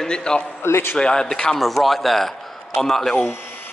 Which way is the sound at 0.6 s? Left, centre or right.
Left.